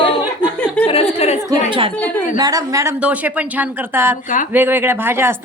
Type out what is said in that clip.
खरंच खरंच. खूप छान मॅडम. मॅडम दोशे पण छान करतात. हो का? वेगवेगळ्या भाज्या असतात.